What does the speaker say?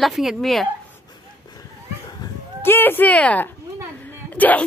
Laughing at me. Ki ase?